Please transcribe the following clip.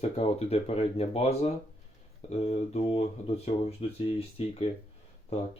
Така от іде передня база до цієї стійки. Так.